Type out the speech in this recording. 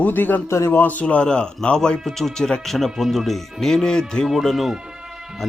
భూదిగంత నివాసులారా, నా వైపు చూచి రక్షణ పొందుడి, నేనే దేవుడను.